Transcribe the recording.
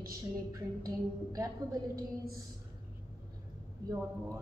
Digitally printing capabilities, your world.